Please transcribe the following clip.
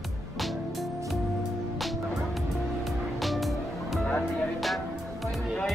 Hola, señorita.